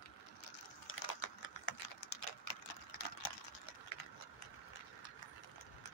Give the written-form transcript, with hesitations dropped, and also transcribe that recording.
(no speech)